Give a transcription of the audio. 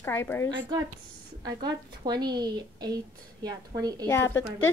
I got 28, yeah, 28 Yeah, but subscribers.